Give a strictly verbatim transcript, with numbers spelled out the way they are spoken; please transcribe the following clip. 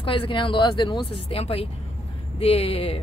Coisas que nem andou as denúncias esse tempo aí de...